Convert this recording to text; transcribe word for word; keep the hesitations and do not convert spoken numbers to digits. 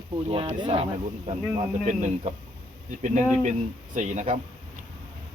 ตัวที่สามมาลุ้นกันว่าจะเป็นหนึ่งกับที่เป็นหนึ่งที่เป็นสี่นะครับ